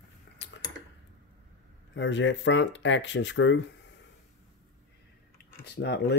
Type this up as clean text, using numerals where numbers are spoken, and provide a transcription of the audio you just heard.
There's that front action screw. It's not loose.